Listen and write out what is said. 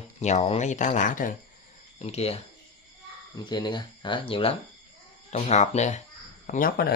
Nhọn cái gì tá lả trơn. Bên kia nữa hả, nhiều lắm. Trong hộp nè, ông nhóc đó nè.